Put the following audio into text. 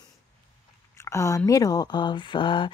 middle of